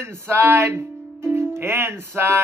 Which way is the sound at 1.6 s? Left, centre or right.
Right.